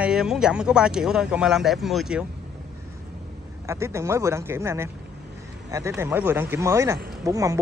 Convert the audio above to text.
Muốn dặm thì có 3 triệu thôi, còn mà làm đẹp 10 triệu. Altis này mới vừa đăng kiểm nè anh em. Altis này mới vừa đăng kiểm mới nè, 4 mâm.